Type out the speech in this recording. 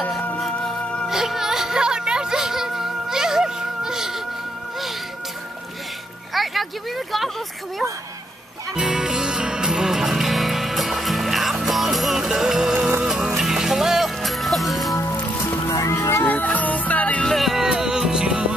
No, no, dude. All right, now give me the goggles, Camille. I'm gonna love you. Hello? Nobody loves you.